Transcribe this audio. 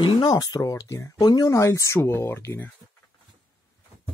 Il nostro ordine. Ognuno ha il suo ordine.